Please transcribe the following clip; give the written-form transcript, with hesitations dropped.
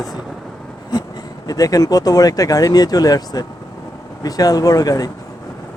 দেখেন কত বড় একটা গাড়ি নিয়ে চলে আসছে, বিশাল বড় গাড়ি।